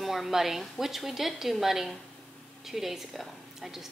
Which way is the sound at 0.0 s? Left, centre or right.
Centre.